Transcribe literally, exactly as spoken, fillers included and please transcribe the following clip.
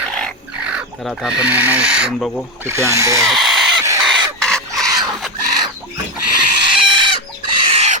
तर आता आपण यांना उचलून बघू किती अंडे आहेत.